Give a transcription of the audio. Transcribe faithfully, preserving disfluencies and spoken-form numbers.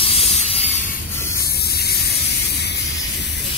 (no speech)